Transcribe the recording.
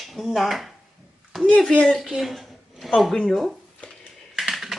Na niewielkim ogniu.